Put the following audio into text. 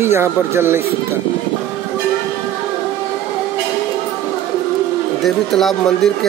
यहाँ पर जल नहीं सूखता। देवी तालाब मंदिर के।